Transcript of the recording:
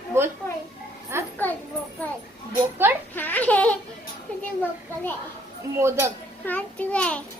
बोल. बोकड. बोकड. हा, बोकड आहे. मोदक. हा, तू आहे.